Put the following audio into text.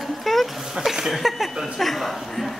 Kijk.